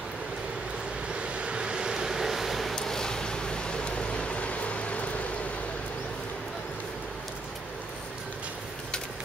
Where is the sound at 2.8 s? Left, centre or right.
Centre; by 5.3 s left.